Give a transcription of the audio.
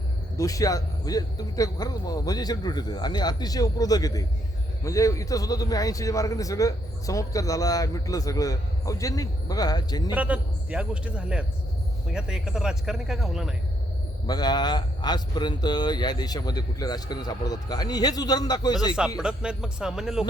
दोषी म्हणजे तुम्ही ते खरंच मजेशीर ड्युटी होते आणि अतिशय उपरोधक येते. म्हणजे इथं सुद्धा तुम्ही 80च्या मार्गाने सगळं समोपचार झाला, मिटलं सगळं. अहो, ज्यांनी बघा, ज्यांनी पण आता त्या गोष्टी झाल्याच, मग ह्यात एखादा राजकारणी का घावला नाही? बघा, आजपर्यंत या देशामध्ये कुठले राजकारणी सापडतात का? आणि हेच उदाहरण दाखवायचं म्हणजे आहे की सापडत नाहीत, मग सामान्य लोक.